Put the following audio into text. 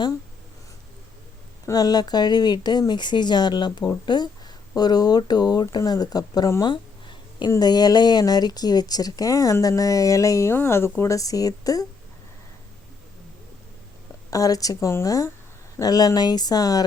நல்லா கழுவிட்டு மிக்சி ஜாரில் போட்டு ஒரு ஓட்டு ஓட்டுனதுக்கப்புறமா இந்த இலையை நறுக்கி வச்சுருக்கேன். அந்த இலையும் அது கூட சேர்த்து அரைச்சிக்கோங்க. நல்லா நைஸாக.